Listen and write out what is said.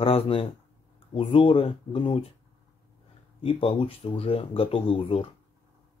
Разные узоры гнуть, и получится уже готовый узор.